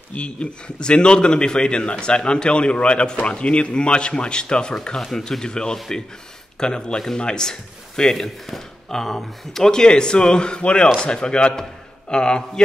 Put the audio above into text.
They're not going to be fading nice. I'm telling you right up front. You need much, much tougher cotton to develop the kind of like a nice fading. Okay, so what else? I forgot.